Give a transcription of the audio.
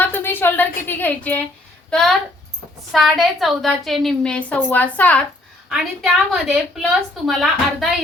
तुम्ही शोल्डर किती घ्यायचे, तर 14.5चे निम्मे 7.25 आणि त्यामध्ये प्लस तुम्हाला अर्धा.